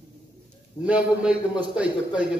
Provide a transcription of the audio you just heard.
Never make the mistake of thinking.